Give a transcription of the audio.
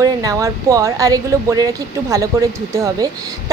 নেওয়ার পর, আর এগুলো বলে রাখি একটু ভালো করে ধুতে হবে।